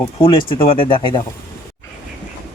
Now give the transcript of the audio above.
ফুল এসছে, তোমাদের দেখাই, দেখো।